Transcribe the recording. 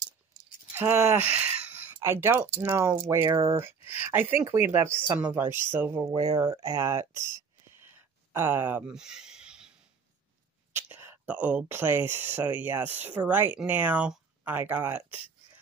I don't know where. I think we left some of our silverware at the old place. So yes, for right now, I got